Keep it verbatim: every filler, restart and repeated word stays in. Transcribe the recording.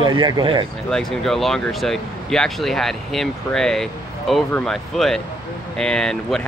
Yeah, yeah, go ahead. My leg's gonna grow longer. So you actually had him pray over my foot, and what